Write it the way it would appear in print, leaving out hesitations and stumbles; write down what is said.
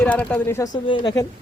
আর একটা জিনিস আছে যে দেখেন।